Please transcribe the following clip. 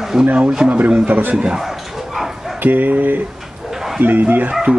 Una última pregunta, Rosita. ¿Qué le dirías tú